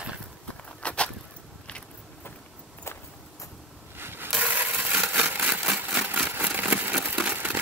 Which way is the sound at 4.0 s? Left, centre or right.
Right.